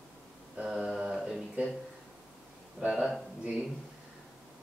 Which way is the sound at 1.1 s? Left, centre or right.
Centre.